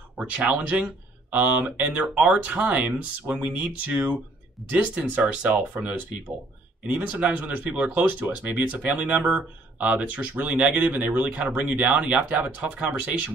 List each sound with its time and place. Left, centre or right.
0.5 s speech: centre